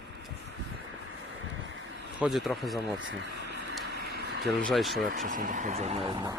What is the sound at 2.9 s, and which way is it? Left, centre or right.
Speech, right.